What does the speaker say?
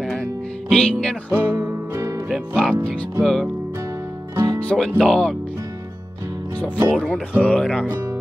Ingen hör en fattigs bön. Så en dag så får hon höra.